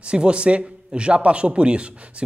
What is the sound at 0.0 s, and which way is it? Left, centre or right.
A man's voice, right.